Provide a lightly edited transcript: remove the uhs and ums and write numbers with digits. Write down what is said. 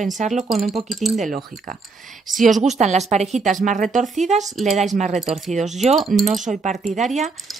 Pensarlo con un poquitín de lógica. Si os gustan las parejitas más retorcidas, le dais más retorcidos. Yo no soy partidaria.